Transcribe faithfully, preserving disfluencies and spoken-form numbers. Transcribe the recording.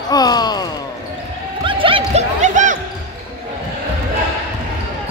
Oh. Come on, Trent, get the defense.